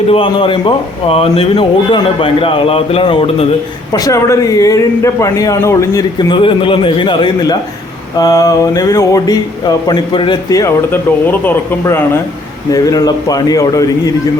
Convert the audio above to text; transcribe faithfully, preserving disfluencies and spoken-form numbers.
വാ എന്ന് പറയുമ്പോൾ നെവിൻ ഓടുകയാണ്, ഭയങ്കര ആഹ്ലാദത്തിലാണ് ഓടുന്നത്. പക്ഷേ അവിടെ ഒരു ഏഴിന്റെ പണിയാണ് ഒളിഞ്ഞിരിക്കുന്നത് എന്നുള്ളത് നെവിൻ അറിയുന്നില്ല. ആ, നെവിൻ ഓടി ആ, പണിപ്പുരയിലെത്തി അവിടുത്തെ ഡോറ് തുറക്കുമ്പോഴാണ് നെവിനുള്ള പണി അവിടെ ഒരുങ്ങിയിരിക്കുന്നത്.